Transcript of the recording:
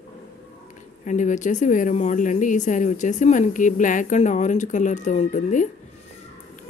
And ఇవి వచ్చేసి వేరే మోడల్ అండి. ఈ శారీ వచ్చేసి మనకి black and orange కలర్తో ఉంటుంది.